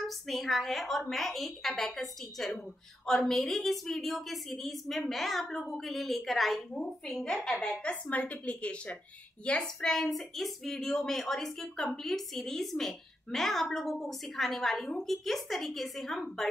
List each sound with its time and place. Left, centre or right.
0.0 s a woman's voice: centre
7.8 s a woman's voice: left; by 16.4 s centre